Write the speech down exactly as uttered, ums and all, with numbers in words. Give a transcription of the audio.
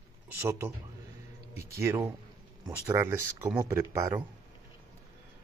Soto y quiero mostrarles cómo preparo.